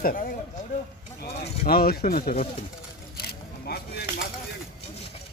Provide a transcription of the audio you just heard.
Sir వస్తున్నా sir, వస్తున్నా.